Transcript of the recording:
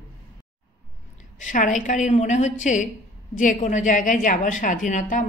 সারাইকারীর মনে হচ্ছে যে কোনো জায়গায় যাবার স্বাধীনতা।